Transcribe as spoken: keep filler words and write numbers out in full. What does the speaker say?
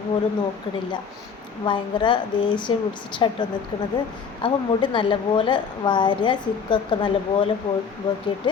പോലും നോക്കണില്ല. ഭയങ്കര ദേഷ്യം പിടിച്ചിട്ടാട്ടോ നിൽക്കുന്നത്. അപ്പോൾ മുടി നല്ലപോലെ വാരുക, ചിക്കൊക്കെ നല്ലപോലെ പോക്കിയിട്ട്.